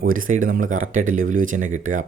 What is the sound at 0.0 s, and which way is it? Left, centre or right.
Speech, right.